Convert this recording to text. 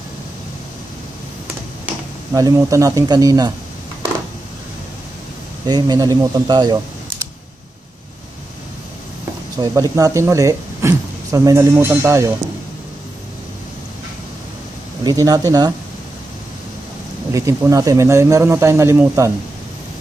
Nalimutan natin kanina. Okay, may nalimutan tayo. So ibalik natin uli. So may nalimutan tayo. Ulitin natin ha. Ulitin po natin. Meron na tayong nalimutan.